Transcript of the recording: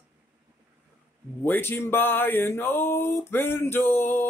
Waiting by an open door.